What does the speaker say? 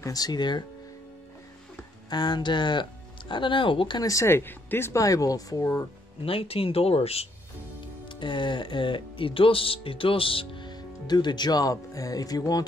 You can see there. And I don't know, what can I say? This Bible for $19, it does do the job. If you want.